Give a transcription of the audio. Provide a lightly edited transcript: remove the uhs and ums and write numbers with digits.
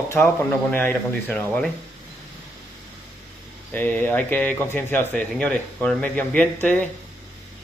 Optado por no poner aire acondicionado, ¿vale? Hay que concienciarse, señores, con el medio ambiente.